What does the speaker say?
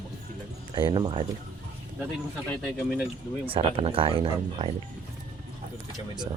Ayun na mga idol. Dati nung sa Taytay kami nag Sarap ng kain namin mga idol. Kami doon. So,